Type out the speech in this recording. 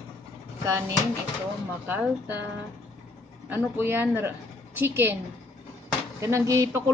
Kanin, ito, makalta. Ano po yan? Chicken. Kanang gipakulo.